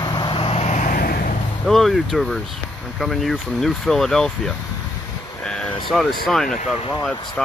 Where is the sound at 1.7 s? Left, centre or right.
Centre.